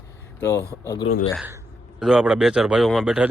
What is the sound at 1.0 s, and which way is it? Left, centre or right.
Speech, left.